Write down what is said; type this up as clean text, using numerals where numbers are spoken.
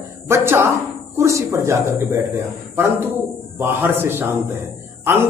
बच्चा कुर्सी पर जाकर के बैठ गया, परंतु बाहर से शांत है।